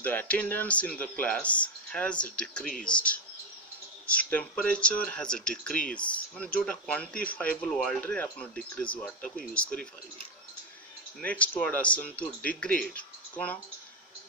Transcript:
The attendance in the class has decreased. Temperature has decreased. ମାନେ ଯେଉଁଟା କ୍ୱାଣ୍ଟିଫାଏବଲ୍ ୱାର୍ଡ଼ରେ ଆପଣ decrease ୱାର୍ଡ଼ଟାକୁ use କରିପାରିବେ। ନେକ୍ସଟ ୱାର୍ଡ଼ ଆସନ୍ତୁ, ଡିଗ୍ରେଡ୍। କ'ଣ?